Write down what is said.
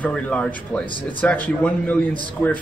Very large place. It's actually 1 million square